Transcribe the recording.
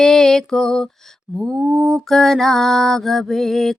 ಮೂಕನಾಗಬೇಕು.